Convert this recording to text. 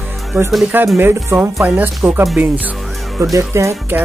तो इस पर लिखा है made from finest cocoa beans. तो देखते हैं।